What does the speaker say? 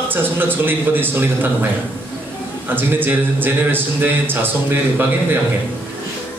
Chasongna choligipade Isolni katta ong·aia. An·chingni generation-de, chasongde re·bagen re·anggen.